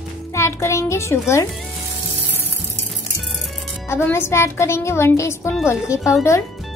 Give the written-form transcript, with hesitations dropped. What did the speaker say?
Add करेंगे sugar. अब हम इसमें ऐड करेंगे 1 टीस्पून गोलकी पाउडर।